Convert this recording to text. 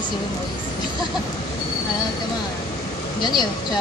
少，唔好意思。係啦，咁啊唔緊要，仲有。